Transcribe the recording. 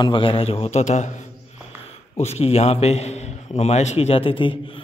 वगैरह जो होता था उसकी यहाँ पे नुमाइश की जाती थी।